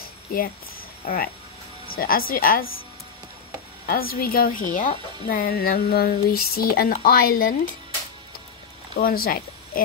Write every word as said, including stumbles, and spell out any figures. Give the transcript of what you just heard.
Yeah. All right. So as we as as we go here, then um, we see an island. One sec.